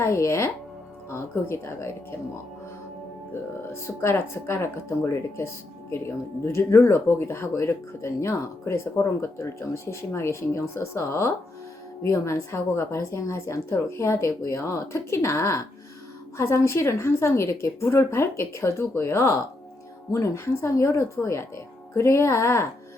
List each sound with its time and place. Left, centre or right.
0.0 s speech: left
3.7 s speech: left
6.4 s speech: left